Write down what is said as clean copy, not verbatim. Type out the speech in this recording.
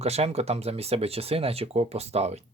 Лукашенко там замість себе чи сина, чи кого поставить.